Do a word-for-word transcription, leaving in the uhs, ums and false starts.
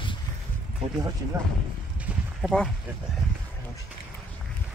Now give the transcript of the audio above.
어디 할 수 있나? 해봐. 해봅시다.